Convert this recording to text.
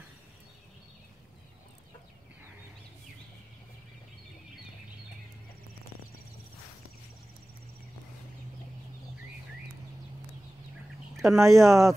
Cov no yog.